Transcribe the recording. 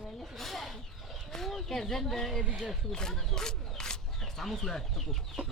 চামচ লে।